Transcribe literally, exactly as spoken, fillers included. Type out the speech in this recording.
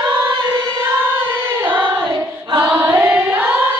Ae, ae, ae, ae.